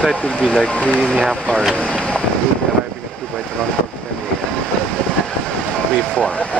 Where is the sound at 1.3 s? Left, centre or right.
Centre.